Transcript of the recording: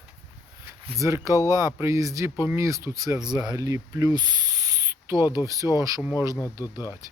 Дзеркала при їзді по місту — це взагалі плюс 100 до всього, що можна додати.